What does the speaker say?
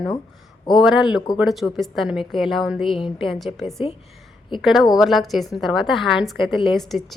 Overall look కూడా చూపిస్తాను మీకు ఎలా ఉంది ఏంటి అని చెప్పేసి. ఇక్కడ ఓవర్లాక్ చేసిన తర్వాత హ్యాండ్స్కి అయితే లేస్ స్టిచ్.